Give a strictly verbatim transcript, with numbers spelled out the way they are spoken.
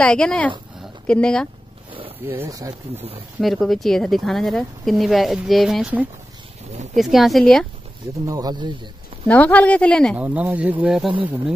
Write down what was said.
आएगा ना यार? कितने का? ये है साढ़े तीन सौ का। मेरे को भी चाहिए था, दिखाना जरा कितनी जेब है इसमें। किसके यहाँ से लिया? ये तो नौखाल से। नवाखाल गए थे लेने? नवा गया था मैं घूमने।